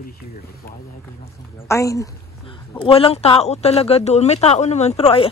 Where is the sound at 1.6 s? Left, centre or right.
Centre.